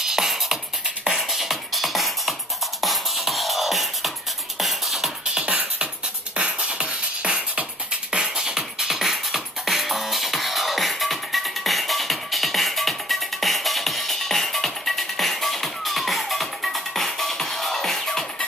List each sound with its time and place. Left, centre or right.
0.0 s music: centre
5.3 s music: right; by 18.2 s centre